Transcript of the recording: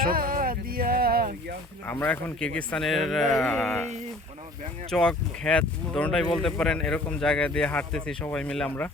আমরা এখন কিরগিজস্তানের চক ক্ষেত দোনোটাই বলতে পারেন, এরকম জায়গায় দিয়ে হাঁটতেছি সবাই মিলে আমরা।